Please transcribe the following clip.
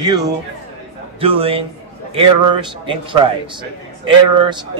You doing errors and tries, errors.